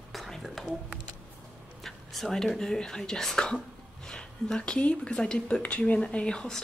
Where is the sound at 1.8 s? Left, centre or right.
Centre.